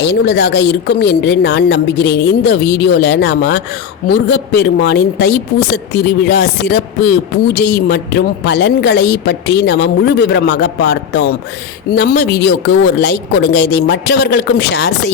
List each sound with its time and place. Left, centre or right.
0.0 s a woman's voice: left